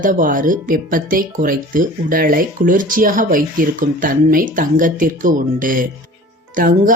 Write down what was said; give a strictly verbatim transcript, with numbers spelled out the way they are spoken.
வாறு வெப்பத்தை குறைத்து உடலை குளிர்ச்சியாக வைத்திருக்கும் தன்மை தங்கத்திற்கு உண்டு. தங்க.